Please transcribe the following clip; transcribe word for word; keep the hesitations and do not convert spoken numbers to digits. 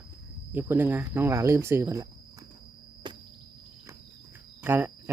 อีกผู้หนึ่งอะน้องหลาลืมชื่อมันละ กะ